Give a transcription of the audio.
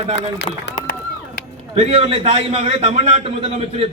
பெரியவர்களை தாய்மார்களே, தமிழ்நாட்டு முதலமைச்சர்.